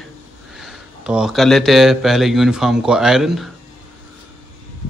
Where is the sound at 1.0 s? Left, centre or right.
Centre.